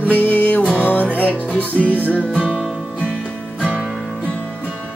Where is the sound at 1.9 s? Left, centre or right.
Right.